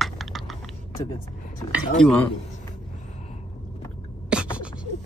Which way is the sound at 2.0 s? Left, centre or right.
Centre.